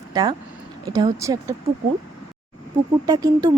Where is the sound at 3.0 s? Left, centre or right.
Centre.